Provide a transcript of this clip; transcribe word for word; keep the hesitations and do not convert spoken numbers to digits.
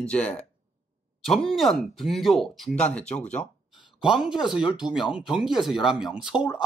이제 전면 등교 중단했죠. 그죠? 광주에서 열두 명, 경기에서 열한 명, 서울